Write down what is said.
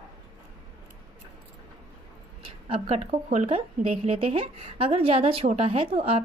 अब कट को खोलकर देख लेते हैं। अगर ज़्यादा छोटा है तो आप